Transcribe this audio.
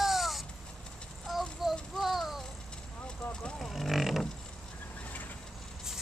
Oh, bo, bo. Oh, go, go.